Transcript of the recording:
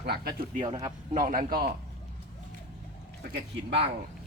หลักๆก็จุดเดียวนะครับ นอกนั้นก็ สะเก็ดหินบ้าง